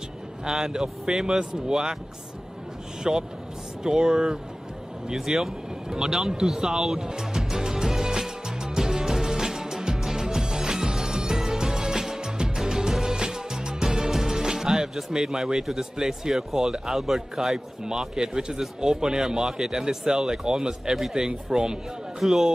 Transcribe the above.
And a famous wax shop, store, museum, Madame Tussauds. I have just made my way to this place here called Albert Cuyp Market, which is this open air market, and they sell like almost everything from clothes.